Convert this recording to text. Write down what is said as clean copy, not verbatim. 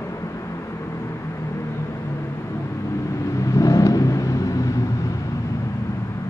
(no speech)